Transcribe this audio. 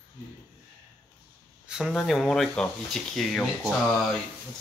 そんなにおもろいか、1945。めっちゃいい。